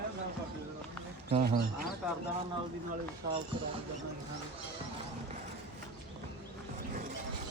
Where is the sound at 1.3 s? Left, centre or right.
Right.